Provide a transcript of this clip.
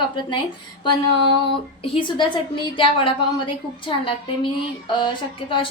वापरत नाही, पण ही सुद्धा चटणी त्या वडापावमध्ये खूप छान लागते. मी शक्यतो अशा.